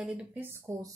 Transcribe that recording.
Do pescoço.